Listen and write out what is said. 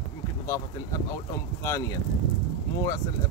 يمكن اضافه الاب أو الام ثانيا، مو راس الاب.